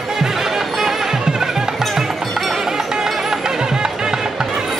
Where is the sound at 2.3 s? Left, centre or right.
Centre.